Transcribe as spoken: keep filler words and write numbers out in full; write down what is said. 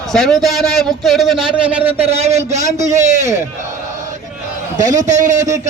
ಸಂವಿಧಾನ ಬುಕ್ ಹಿಡಿದು ನಾಟಕ ಮಾಡಿದಂತ ರಾಹುಲ್ ಗಾಂಧಿಗೆ, ದಲಿತ ವಿರೋಧಿ.